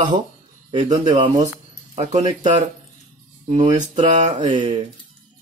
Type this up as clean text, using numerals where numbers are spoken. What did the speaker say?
Abajo es donde vamos a conectar nuestra